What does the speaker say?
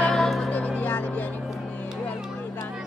Devi dire vieni con me, io alcuni tanti.